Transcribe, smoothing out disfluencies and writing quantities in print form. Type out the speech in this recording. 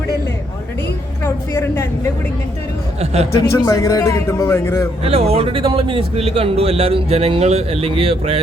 Already crowd fear ഉണ്ട്, അതിന്റെ കൂടെ ഇങ്ങനത്തെ ഒരു അറ്റൻഷൻ ഭയങ്കരമായിട്ട് കിട്ടുമ്പോൾ ഭയങ്കര അല്ല, ഓൾറെഡി നമ്മൾ മിനി സ്ക്രീനിൽ കണ്ടു. എല്ലാവരും ജനങ്ങൾ അല്ലെങ്കിൽ.